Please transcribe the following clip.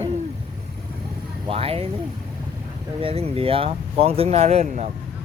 ไหวนี่ ไม่ใช่ถึงเดียวกองถึงนาเรื่นครับ